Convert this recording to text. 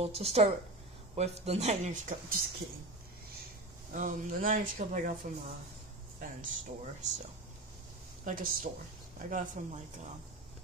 To start with the Niners cup, just kidding. The Niners cup I got from a fan store, so like a store. I got it from like.